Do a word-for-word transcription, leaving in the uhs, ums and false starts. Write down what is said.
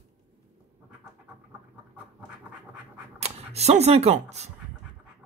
cent cinquante.